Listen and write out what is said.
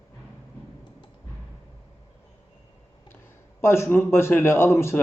Başvurunuz başarıyla alınmıştır.